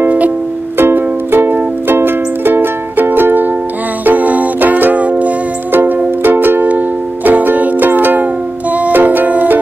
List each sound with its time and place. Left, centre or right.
0.7 s music: right